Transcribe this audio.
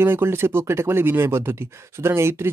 বিনিময় করলে সেই প্রক্রিয়াটাকে বলে বিনিময় পদ্ধতি। সুতরাং এই উত্তরটি।